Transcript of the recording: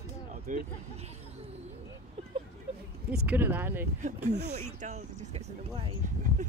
I'll do. He's good at that, isn't he? I don't know what he does, he just gets in the way.